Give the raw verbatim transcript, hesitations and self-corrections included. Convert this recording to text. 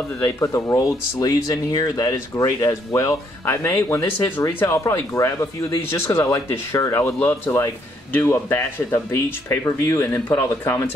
That they put the rolled sleeves in here. That is great as well. I may, when this hits retail, I'll probably grab a few of these just because I like this shirt. I would love to like do a Bash at the Beach pay-per-view and then put all the commentators